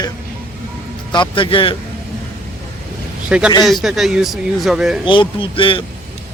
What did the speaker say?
তার থেকে সেখানটা থেকে ইউজ হবে। O2-তে।